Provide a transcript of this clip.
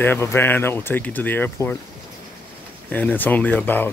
They have a van that will take you to the airport, and it's only about